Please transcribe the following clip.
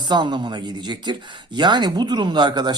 Anlamına gelecektir. Yani bu durumda arkadaşlar.